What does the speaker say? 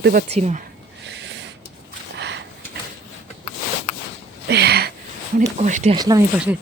পাচ্ছি না, অনেক কষ্টে আসলাম এই পাশে।